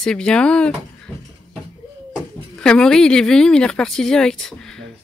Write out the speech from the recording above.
C'est bien. Amaury, il est venu, mais il est reparti direct.